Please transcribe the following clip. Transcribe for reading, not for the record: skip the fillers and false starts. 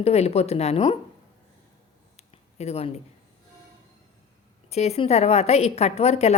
వెళ్ళిపోతున్నాను. ఇదిగోండి, చేసిన తర్వాత ఈ కట్ వర్క్ ఎలా